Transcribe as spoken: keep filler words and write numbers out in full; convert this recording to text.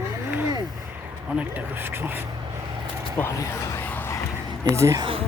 অনেকটা কষ্ট পাহাড়ে। এই যে।